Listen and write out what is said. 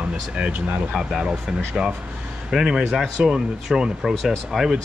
On this edge, and that'll have that all finished off. But anyways, that's showing the process. I would